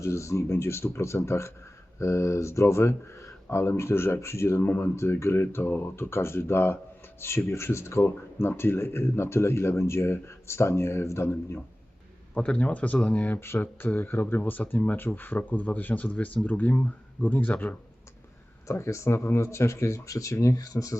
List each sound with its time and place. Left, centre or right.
0.0 s speech: left
12.3 s speech: left
18.7 s speech: left